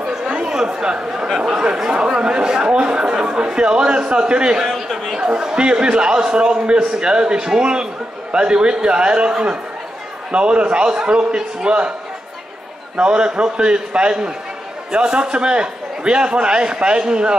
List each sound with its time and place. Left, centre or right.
0.3 s chatter: centre
1.4 s a man's voice: centre
4.6 s a sound: centre
5.3 s a man's voice: right
12.9 s a man's voice: right